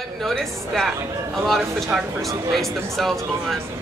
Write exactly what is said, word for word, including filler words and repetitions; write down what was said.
I've noticed that a lot of photographers who base themselves on